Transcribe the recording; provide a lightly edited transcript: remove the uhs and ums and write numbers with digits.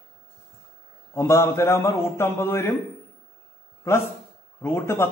ഒമ്പതാമത്തേലാകുമ്പോൾ root 9 വരും, plus root.